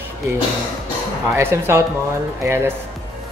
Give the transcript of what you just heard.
In SM South Mall, Ayala.